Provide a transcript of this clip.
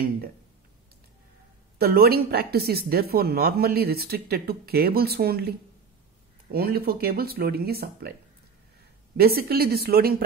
The loading practice is therefore normally restricted to cables only. Only for cables loading is applied. Basically, this loading